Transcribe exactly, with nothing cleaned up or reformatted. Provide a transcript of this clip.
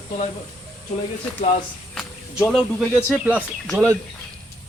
তলায় চলে গেছে, প্লাস জলেও ডুবে গেছে, প্লাস জলে।